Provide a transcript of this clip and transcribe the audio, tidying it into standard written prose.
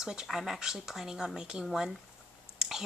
Which I'm actually planning on making one.